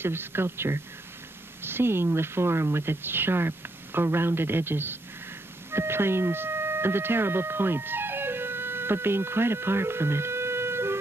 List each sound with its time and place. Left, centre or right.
0.0 s a woman's voice: right